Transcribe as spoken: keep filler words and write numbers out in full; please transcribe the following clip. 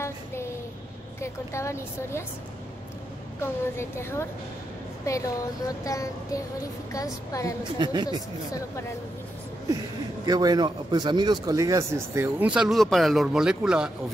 De, que contaban historias como de terror, pero no tan terroríficas para los adultos, solo para los niños. Qué bueno, pues amigos, colegas, este, un saludo para Lord Molécula.